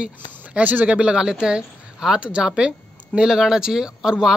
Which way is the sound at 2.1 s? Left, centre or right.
Right.